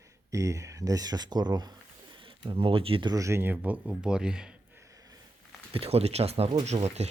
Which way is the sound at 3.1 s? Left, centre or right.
Right.